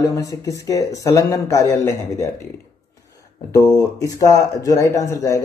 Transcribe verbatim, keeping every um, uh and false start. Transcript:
में से किसके संलग्न कार्यालय हैं विद्यार्थी? तो इसका जो राइट आंसर जाएगा।